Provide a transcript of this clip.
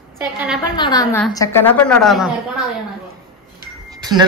ചെക്കനെ പെണ്ണാടാന്നാ? ചെക്കനാ പെണ്ണാടാന്നാ? പിന്നെ.